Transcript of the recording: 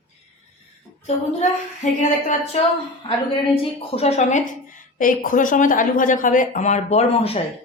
তো বন্ধুরা, এখানে দেখতে পাচ্ছ আলু কেটে নিয়েছি খোসা সমেত। এই খোসা সমেত আলু ভাজা খাবে আমার বর মশাই।